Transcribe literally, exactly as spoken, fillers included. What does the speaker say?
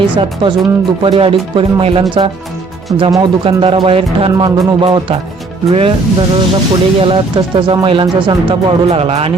सातपासून दुपारी अडीचपर्यंत महिलांचा जमाव दुकानदाराबाहेर ठाण मांडून उभा होता. वेळ जसजसा पुढे गेला तसतसा महिलांचा संताप वाढू लागला आणि.